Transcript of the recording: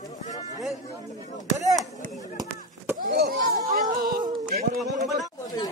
Ready?